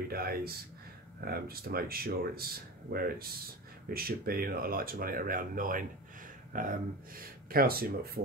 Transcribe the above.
Days, just to make sure it's where it should be, and I like to run it around 9. Calcium at 4.